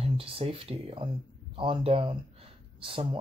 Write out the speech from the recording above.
Him to safety on down somewhere.